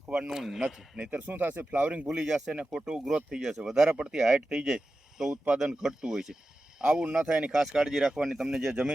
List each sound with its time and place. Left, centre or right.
0.1 s speech: centre
0.6 s speech: centre
1.3 s speech: right
2.0 s speech: centre